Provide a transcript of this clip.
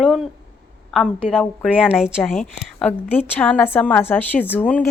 आमटीला उकळी आणायची आहे. अगदी छान असा मासा शिजवून.